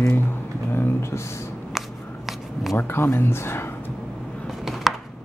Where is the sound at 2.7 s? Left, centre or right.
Left.